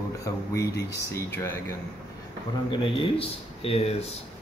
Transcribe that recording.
A weedy Seadragon. What I'm going to use is